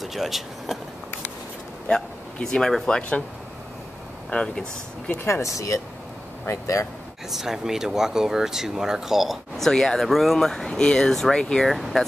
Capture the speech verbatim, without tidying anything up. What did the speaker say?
The judge. Yeah, can you see my reflection? I don't know if you can, you can kind of see it right there. It's time for me to walk over to Monarch Hall. So yeah, the room is right here. That's